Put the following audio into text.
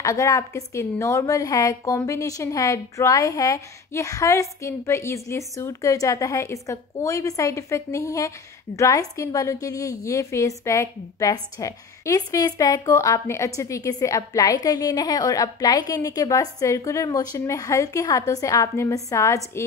अगर आपकी skin normal है, कॉम्बिनेशन है, ड्राई है, ये हर स्किन पर ईजिली सूट कर जाता है। इसका कोई भी साइड इफ़ेक्ट नहीं है। ड्राई स्किन वालों के लिए ये face pack best है। इस फेस पैक को आपने अच्छे तरीके से अप्लाई कर लेना है और अप्लाई करने के बाद सर्कुलर मोशन में हल्के हाथों से आपने मसाज।